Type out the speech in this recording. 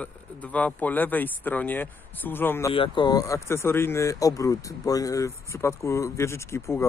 Dwa po lewej stronie służą jako akcesoryjny obrót, bo w przypadku wieżyczki pługa.